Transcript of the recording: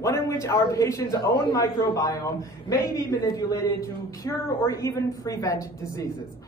One in which our patient's own microbiome may be manipulated to cure or even prevent diseases.